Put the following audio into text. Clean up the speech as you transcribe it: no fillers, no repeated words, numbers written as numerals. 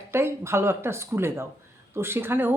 একটাই ভালো একটা স্কুলে দাও। তো সেখানেও।